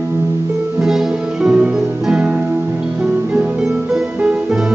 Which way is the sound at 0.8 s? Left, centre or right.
Centre.